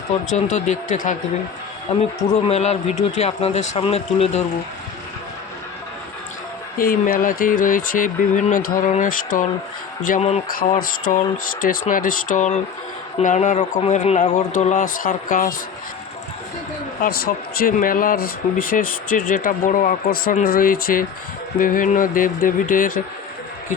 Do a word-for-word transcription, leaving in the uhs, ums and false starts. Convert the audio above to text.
পর্যন্ত দেখতে থাকবে। আমি পুরো মেলার ভিডিওটি আপনাদের সামনে তুলে ধরব। এই মেলাতেই রয়েছে বিভিন্ন ধরনের স্টল, যেমন খাওয়ার stall, stationery stall, নানা রকমের নাগরদোলা, সার্কাস। আর সবচেয়ে মেলার বিশেষ যে যেটা বড় আকর্ষণ রয়েছে বিভিন্ন দেবদেবীদের।